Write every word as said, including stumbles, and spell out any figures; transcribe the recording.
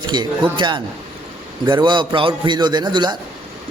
खूप छान. गर्व, प्राऊड फील होते ना तुला?